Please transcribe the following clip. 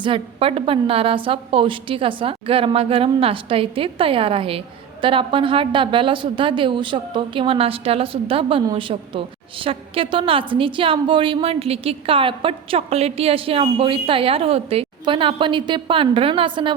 झटपट बनणारा असा पौष्टिक असा गरमागरम नाश्ता इथे तयार आहे. तर आपण हा डब्याला सुद्धा देऊ शकतो किंवा नाश्त्याला सुद्धा बनवू शकतो. शक्यतो नाचणीची आंबोळी म्हटली की काळपट चॉकलेटी अशी आंबोळी तयार होते, पण आपण इथे पांढरं नाचणं.